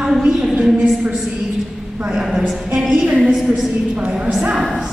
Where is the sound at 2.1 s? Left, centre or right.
Centre.